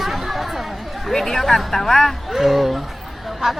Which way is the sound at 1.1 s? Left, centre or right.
Centre.